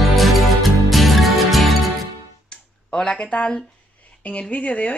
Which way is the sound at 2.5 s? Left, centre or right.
Centre.